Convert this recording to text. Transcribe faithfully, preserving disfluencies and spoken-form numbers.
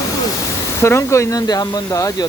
트렁크 있는데 한 번 더 하죠.